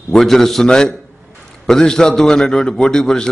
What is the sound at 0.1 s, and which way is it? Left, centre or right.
A man's voice, centre.